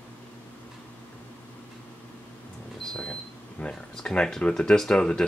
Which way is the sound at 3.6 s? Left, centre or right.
Centre.